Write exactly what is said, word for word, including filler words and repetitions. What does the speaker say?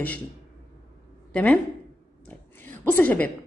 وعشرين. تمام؟ طيب بصوا يا شباب.